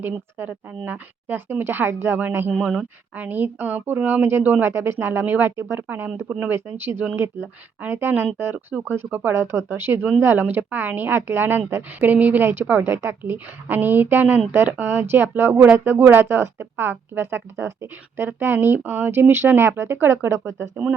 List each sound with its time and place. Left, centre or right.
0.0 s a woman's voice: right
2.5 s speech: centre
3.2 s a woman's voice: right